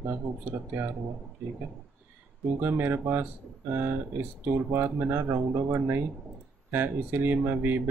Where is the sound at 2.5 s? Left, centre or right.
Right.